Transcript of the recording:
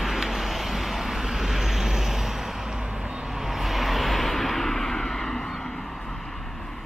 (no speech)